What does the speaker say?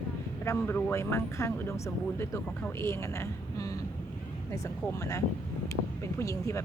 ร่ำรวยมั่งคั่งอุดมสมบูรณ์ด้วยตัวของเขาเองอะนะ ในสังคมอะนะ เป็นผู้หญิงที่แบบ